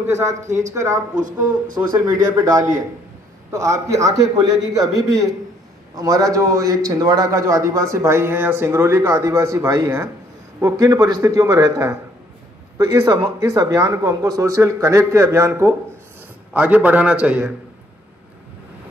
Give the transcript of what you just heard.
के साथ खींचकर आप उसको सोशल मीडिया पे डालिए, तो आपकी आंखें खुलेगी कि अभी भी हमारा जो एक छिंदवाड़ा का जो आदिवासी भाई है या सिंगरौली का आदिवासी भाई है वो किन परिस्थितियों में रहता है। तो इस अभियान को हमको सोशल कनेक्ट के अभियान को आगे बढ़ाना चाहिए।